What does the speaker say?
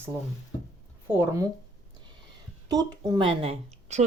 Форму. Тут у мене.